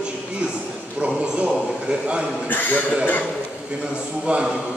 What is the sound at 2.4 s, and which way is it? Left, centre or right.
Speech, left.